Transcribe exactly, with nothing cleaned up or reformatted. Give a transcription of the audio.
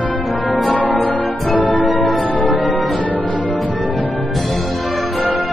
(no speech)